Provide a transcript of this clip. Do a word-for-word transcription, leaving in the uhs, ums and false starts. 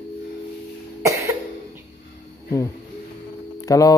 Hmm. Kalau